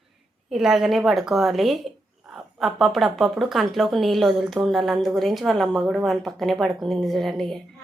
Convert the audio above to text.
ఇలాగనే పడుకోవాలి. అప్పుడప్పుడు కంట్లోకి నీళ్ళు వదులుతూ ఉండాలి. అందు గురించి వాళ్ళ అమ్మ కూడా వాళ్ళ పక్కనే పడుకునింది చూడండి.